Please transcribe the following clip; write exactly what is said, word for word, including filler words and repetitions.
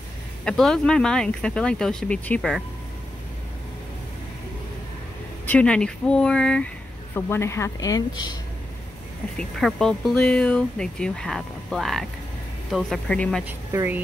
It blows my mind because I feel like those should be cheaper. two ninety-four for one and a half inch. I see purple, blue. They do have a black. Those are pretty much three.